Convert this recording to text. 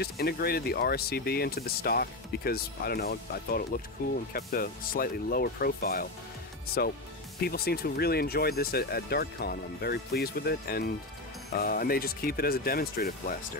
Just integrated the RSCB into the stock because, I don't know, I thought it looked cool and kept a slightly lower profile. So people seem to really enjoy this at DartCon. I'm very pleased with it, and I may just keep it as a demonstrative blaster.